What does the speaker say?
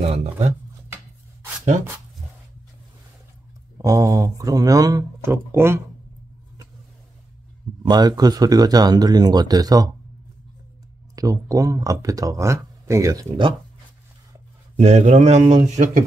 나왔나봐요. 자, 그러면 조금 마이크 소리가 잘 안 들리는 것 같아서 조금 앞에다가 당겼습니다. 네, 그러면 한번 시작해.